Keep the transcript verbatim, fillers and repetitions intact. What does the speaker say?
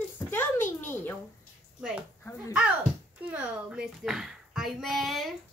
Stormy meal. Wait. Oh, no, Mister Iron Man.